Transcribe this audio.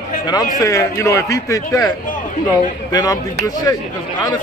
And I'm saying, you know, if he think that, you know, then I'm in good shape. Because honestly,